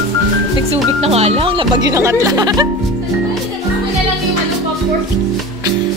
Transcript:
Nagsubik na nga lang, labag yun ang atlas. Na lang yung ano, popcorn.